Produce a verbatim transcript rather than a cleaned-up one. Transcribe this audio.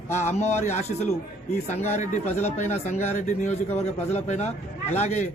ఆ అమ్మవారి ఆశీస్సులు ఈ సంగారెడ్డి ప్రజలపైన, సంగారెడ్డి నియోజకవర్గ ప్రజలపైన, అలాగే.